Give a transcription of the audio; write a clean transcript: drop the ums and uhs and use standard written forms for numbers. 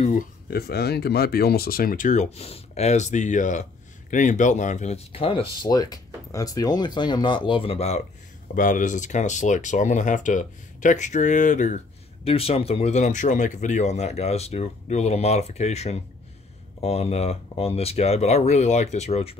If I think it might be almost the same material as the Canadian belt knife, and it's kind of slick. That's the only thing I'm not loving about it is it's kind of slick. So I'm gonna have to texture it or do something with it. I'm sure I'll make a video on that, guys. Do a little modification on this guy. But I really like this Roachbill.